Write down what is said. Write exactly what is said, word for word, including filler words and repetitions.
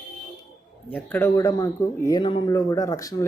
ఎక్కడ కూడా మనకు ఏ నామంలో కూడా రక్షణ.